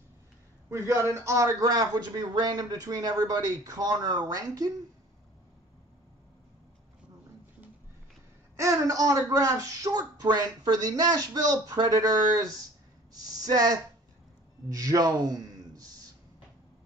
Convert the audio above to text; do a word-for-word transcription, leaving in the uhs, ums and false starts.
We've got an autograph, which will be random between everybody, Connor Rankin. Connor Rankin. And an autograph short print for the Nashville Predators, Seth Jones.